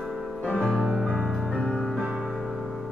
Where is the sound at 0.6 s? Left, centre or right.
Centre.